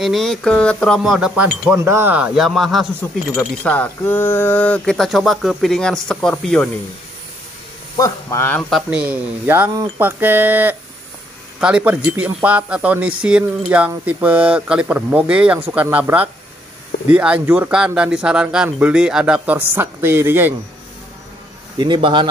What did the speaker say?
Ini ke tromol depan Honda, Yamaha, Suzuki juga bisa. Kita coba ke piringan Scorpio nih. Wah, mantap nih. Yang pakai kaliper GP4 atau Nissin yang tipe kaliper Moge yang suka nabrak, dianjurkan dan disarankan beli adaptor Sakti ini, geng. Ini bahan